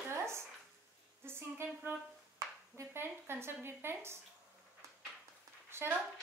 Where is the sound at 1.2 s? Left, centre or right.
Right.